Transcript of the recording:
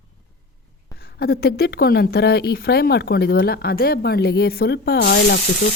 ಅದು ತೆಗೆದಿಟ್ಕೊಂಡ ನಂತರ ಈ ಫ್ರೈ ಮಾಡ್ಕೊಂಡಿದ್ವಲ್ಲ, ಅದೇ ಬಾಣಲೆಗೆ ಸ್ವಲ್ಪ ಆಯಿಲ್ ಹಾಕ್ಬಿಟ್ಟು.